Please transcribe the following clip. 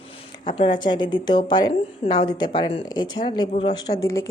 আপনারা চাইলে দিতেও পারেন, নাও দিতে পারেন। এছাড়া লেবুর রসটা দিলে।